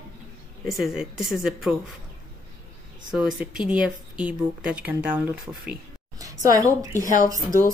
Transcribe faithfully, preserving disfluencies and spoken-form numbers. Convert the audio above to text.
This is it. This is the proof. So it's a P D F ebook that you can download for free. So I hope it helps those.